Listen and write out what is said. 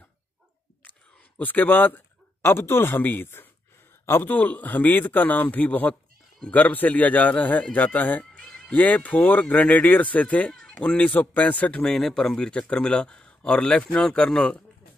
उसके बाद अब्दुल हमीद, अब्दुल हमीद का नाम भी बहुत गर्व से लिया जाता है। ये 4 ग्रेनेडियर से थे। 1965 में इन्हें परमवीर चक्र मिला और लेफ्टिनेंट कर्नल।